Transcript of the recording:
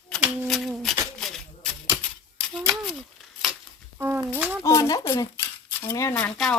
ว้าว อ่อนเนาะ อ่อนแล้วตัวนี้ ของแนวนานเก่า